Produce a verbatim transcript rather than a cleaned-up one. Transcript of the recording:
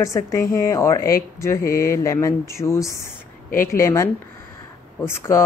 कर सकते हैं। और एक जो है लेमन जूस, एक लेमन उसका।